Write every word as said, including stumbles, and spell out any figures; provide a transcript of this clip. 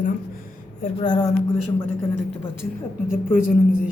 এরপর আরও অনেকগুলো সংবাদ এখানে দেখতে পাচ্ছেন। আপনাদের প্রয়োজন অনুযায়ী।